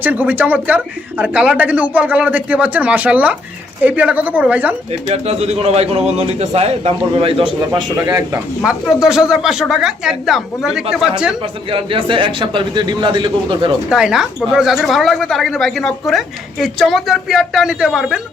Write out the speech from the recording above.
খুবই চমৎকার। আর কালারটা কিন্তু উপাল কালার দেখতে পাচ্ছেন মাশাআল্লাহ। এই পেয়ারটা কত পড়বে ভাইজান? এই পেয়ারটা যদি কোনো ভাই কোনো বন্ধু নিতে চায়, দাম পড়বে ভাই 10,500 টাকা একদম। মাত্র 10,500 টাকা একদম। বন্ধুরা দেখতে পাচ্ছেন। 100% গ্যারান্টি আছে, এক সপ্তাহের ভিতরে ডিম না দিলে কবুতর ফেরত। তাই না বন্ধুরা, যাদের ভালো লাগবে তারা কিন্তু বাইকে নক করে এই চমৎকার পেয়ারটা নিতে পারবেন।